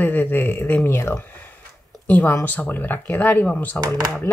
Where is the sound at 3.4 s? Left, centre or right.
Centre.